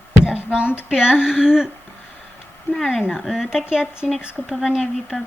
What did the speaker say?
Chociaż wątpię. No ale no, taki odcinek z kupowania VIP-a.